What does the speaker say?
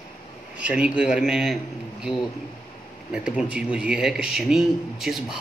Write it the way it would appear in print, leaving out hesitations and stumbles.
शनि के बारे में जो महत्वपूर्ण चीज़ वो ये है कि शनि जिस भाव